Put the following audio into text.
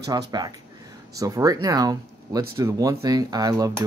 Toss back. So for right now, let's do the one thing I love doing.